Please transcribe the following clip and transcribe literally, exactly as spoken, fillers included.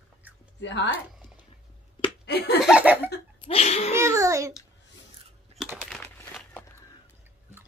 Is it hot? Really?